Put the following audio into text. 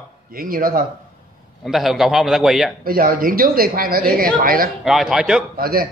Diễn nhiêu đó thôi. Người ta thường cầu hôn người ta quỳ á. Bây giờ diễn trước đi, khoan để nghe thoại đó. Rồi thoại trước. Thoại chứ.